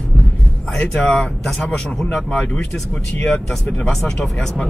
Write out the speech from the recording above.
Alter, das haben wir schon 100-mal durchdiskutiert, dass wir den Wasserstoff erstmal